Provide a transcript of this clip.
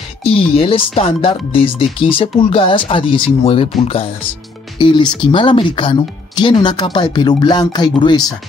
Y el estándar desde 15 pulgadas a 19 pulgadas. El esquimal americano tiene una capa de pelo blanca y gruesa.